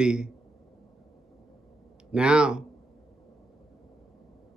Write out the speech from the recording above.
Now.